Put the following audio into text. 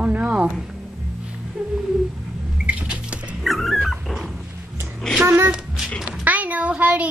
Oh no. Mama, I know how to